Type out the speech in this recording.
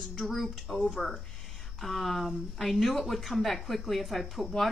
Drooped over. I knew it would come back quickly if I put water.